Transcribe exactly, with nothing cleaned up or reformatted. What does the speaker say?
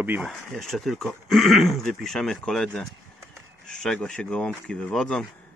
Robimy. Jeszcze tylko wypiszemy koledze, z czego się gołąbki wywodzą.